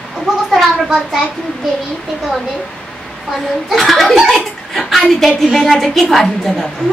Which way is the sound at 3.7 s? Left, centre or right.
Centre.